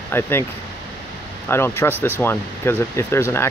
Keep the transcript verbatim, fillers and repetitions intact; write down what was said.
I think I don't trust this one because if, if there's an